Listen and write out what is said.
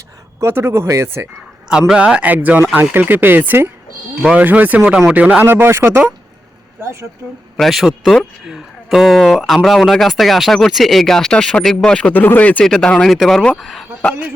কতটুকু হয়েছে। আমরা একজন আঙ্কেলকে পেয়েছি, বয়স হয়েছে মোটামুটি, ওনার বয়স কত? প্রায় 70। তো আমরা ওনার কাছ থেকে আশা করছি এই গাছটার সঠিক বয়স কতটুকু হয়েছে এটা ধারণা নিতে পারবো।